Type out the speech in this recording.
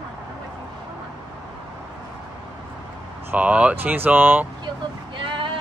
好，轻松。